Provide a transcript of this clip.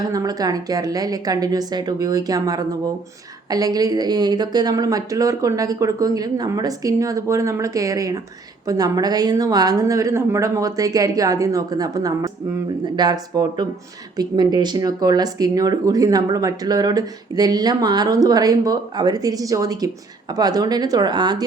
നമ്മൾ കാണിക്കാറില്ല, അല്ലെങ്കിൽ കണ്ടിന്യൂസ് ആയിട്ട് ഉപയോഗിക്കാൻ മറന്നു പോകും. അല്ലെങ്കിൽ ഇതൊക്കെ നമ്മൾ മറ്റുള്ളവർക്ക് ഉണ്ടാക്കി കൊടുക്കുമെങ്കിലും നമ്മുടെ സ്കിന്നും അതുപോലെ നമ്മൾ കെയർ ചെയ്യണം. ഇപ്പോൾ നമ്മുടെ കയ്യിൽ നിന്ന് വാങ്ങുന്നവർ നമ്മുടെ മുഖത്തേക്കായിരിക്കും ആദ്യം നോക്കുന്നത്. അപ്പോൾ നമ്മൾ ഡാർക്ക് സ്പോട്ടും പിഗ്മെൻറ്റേഷനും ഒക്കെ ഉള്ള സ്കിന്നോട് കൂടി നമ്മൾ മറ്റുള്ളവരോട് ഇതെല്ലാം മാറുമെന്ന് പറയുമ്പോൾ അവർ തിരിച്ച് ചോദിക്കും. അപ്പോൾ അതുകൊണ്ട് തന്നെ ആദ്യം.